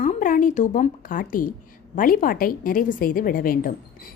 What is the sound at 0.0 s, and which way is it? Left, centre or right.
A woman's voice, left.